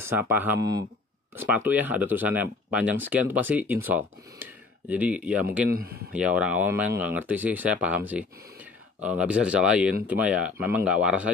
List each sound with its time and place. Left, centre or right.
0.0 s speech: centre
5.8 s speech: right
6.1 s speech: centre